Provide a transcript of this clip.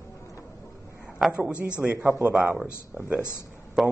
After what was easily a couple of hours of this,